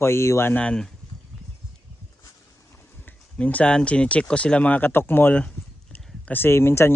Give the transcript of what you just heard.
Ko iiwanan. Minsan chine-check ko sila, mga katukmol, kasi minsan.